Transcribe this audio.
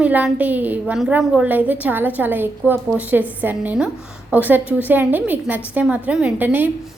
ఇలాంటి 1 gram gold అయితే చాలా చాలా ఎక్కువ పోస్ట్ చేసేసాను నేను. ఒకసారి చూసేయండి, మీకు నచ్చితే మాత్రం వెంటనే.